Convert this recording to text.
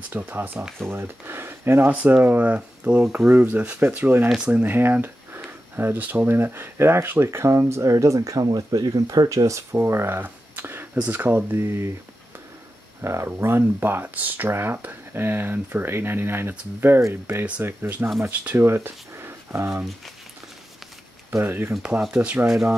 Still toss off the lid. And also the little grooves, it fits really nicely in the hand. Just holding it. It actually comes, or it doesn't come with, but you can purchase for, this is called the RunBot strap, and for $8.99 it's very basic. There's not much to it, but you can plop this right on.